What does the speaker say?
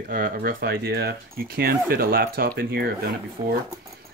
A rough idea. You can fit a laptop in here. I've done it before.